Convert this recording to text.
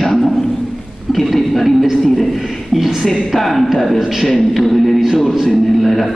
Che debba reinvestire il 70% delle risorse nella